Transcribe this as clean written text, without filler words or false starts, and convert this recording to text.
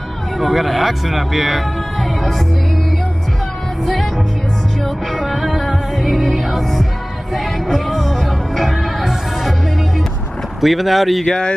Oh, we got an accident up here. Leaving the Audi, you guys.